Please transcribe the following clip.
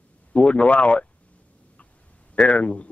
Wouldn't allow it. And